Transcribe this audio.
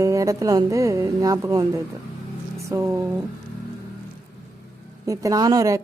இடத்துல வந்து ஞாபகம் வந்தது. ஸோ நேற்று நானும்.